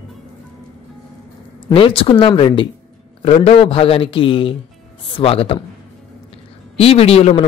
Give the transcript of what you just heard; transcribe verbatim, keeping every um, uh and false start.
నేర్చుకుందాం రండి రెండవ భాగానికి స్వాగతం. ఈ వీడియోలో మనం